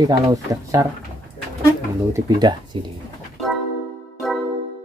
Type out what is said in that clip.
Kalau sudah besar lalu dipindah sini.